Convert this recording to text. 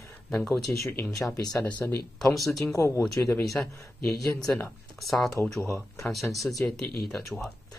能够继续赢下比赛的胜利。同时，经过5局的比赛，也验证了杀头组合堪称世界第一的组合。